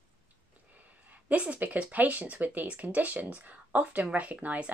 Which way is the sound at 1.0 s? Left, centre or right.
Right.